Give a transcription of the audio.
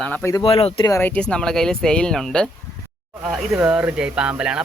അപ്പോൾ ഇതുപോലെ ഒത്തിരി വെറൈറ്റീസ് നമ്മളെ കയ്യിൽ സെയിലിനുണ്ട്. ഇത് വേറൊരു ടൈപ്പ് ആമ്പലാണ്.